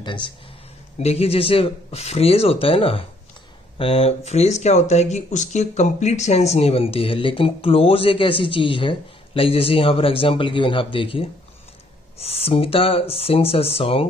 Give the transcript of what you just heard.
देखिए जैसे फ्रेज होता है ना, फ्रेज क्या होता है कि उसकी एक कंप्लीट सेंस नहीं बनती है, लेकिन क्लोज एक ऐसी चीज है, लाइक जैसे यहाँ पर एग्जांपल गिवन आप देखिए, Smita sings a song.